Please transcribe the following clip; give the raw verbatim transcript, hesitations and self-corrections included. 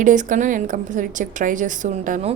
Days కన్నా నేను compulsory check try చేస్తూ ఉంటాను.